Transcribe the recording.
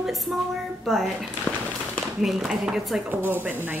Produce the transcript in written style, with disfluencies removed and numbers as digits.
Bit smaller, but I mean, I think it's like a little bit nicer.